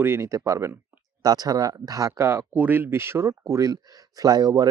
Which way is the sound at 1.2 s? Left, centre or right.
Right.